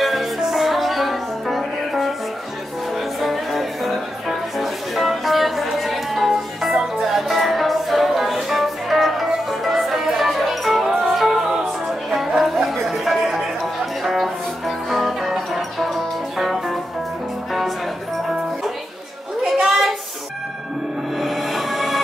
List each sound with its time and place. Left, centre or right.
0.0 s music: centre
3.2 s music: centre
19.4 s a sound: centre
21.2 s music: centre